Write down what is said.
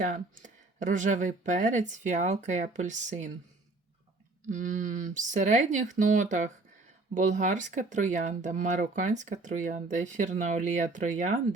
Рожевий перець, фіалка і апельсин. В середніх нотах болгарська троянда, марокканська троянда, ефірна олія троянди.